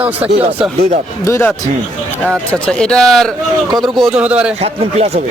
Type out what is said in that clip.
অবস্থা কি অবস্থা? দুই দাঁত। দুই দাঁত। আচ্ছা আচ্ছা, এটার কতটুকু ওজন হতে পারে? 7 মণ প্লাস হবে।